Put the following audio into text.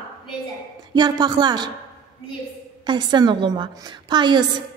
Weather. Yarpaqlar. Leaves. Əhsən oğluma. Payız.